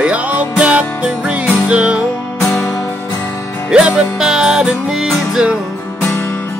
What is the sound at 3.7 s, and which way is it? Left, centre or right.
Music, centre.